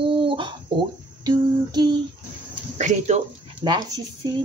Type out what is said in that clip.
오뚜기. 그래도 맛있으.